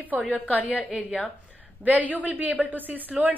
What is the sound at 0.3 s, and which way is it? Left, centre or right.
Speech, left.